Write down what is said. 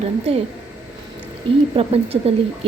ಈ ಪ್ರಪಂಚದಲ್ಲಿ.